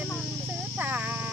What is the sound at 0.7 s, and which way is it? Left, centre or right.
Child singing, right.